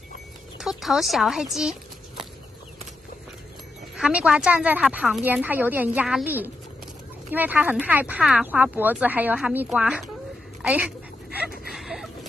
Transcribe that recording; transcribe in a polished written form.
秃头小黑鸡，哈密瓜站在它旁边，它有点压力，因为它很害怕花脖子，还有哈密瓜。哎呀。